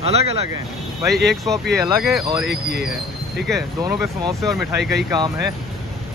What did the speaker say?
अलग अलग हैं भाई, एक शॉप ये अलग है और एक ये है, ठीक है। दोनों पे समोसे और मिठाई का ही काम है।